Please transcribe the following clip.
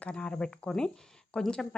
ఆరబెట్టుకొని కొంచెం.